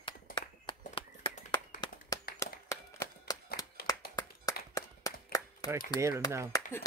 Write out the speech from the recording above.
I can hear them now.